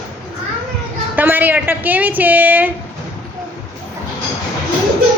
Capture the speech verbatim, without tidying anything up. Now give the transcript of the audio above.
તમારી અટક કેવી છે?